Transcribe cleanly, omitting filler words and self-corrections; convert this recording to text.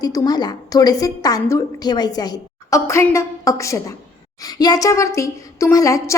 तुम्हाला थोडेसे तांदूळ ठेवायचे आहेत. अखंड अक्षता याच्यावरती तुम्हाला.